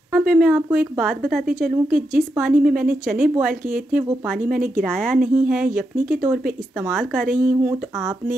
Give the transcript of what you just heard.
यहाँ पे मैं आपको एक बात बताते चलूँ कि जिस पानी में मैंने चने बॉयल किए थे वो पानी मैंने गिराया नहीं है, यखनी के तौर पे इस्तेमाल कर रही हूँ। तो आपने